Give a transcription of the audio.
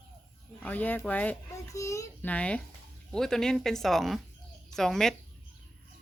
เอาแยกไว้ ไหนอุ้ยตัวนี้มันเป็นสองเม็ด